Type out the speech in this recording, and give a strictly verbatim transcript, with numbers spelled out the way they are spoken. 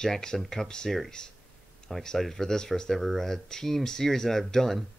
Jackson Cup Series. I'm excited for this first ever uh, team series that I've done.